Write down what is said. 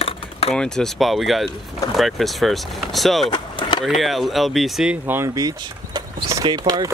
Going to the spot, we got breakfast first. So we're here at LBC, Long Beach Skate Park.